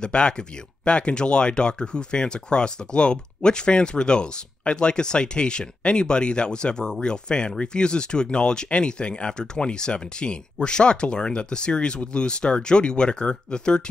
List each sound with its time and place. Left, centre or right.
0.0 s speech: left